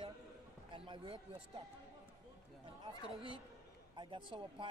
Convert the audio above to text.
And my work will stop. And after a week, I got so a.